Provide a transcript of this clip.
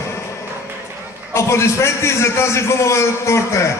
Аплодисменти за тази хубава торта.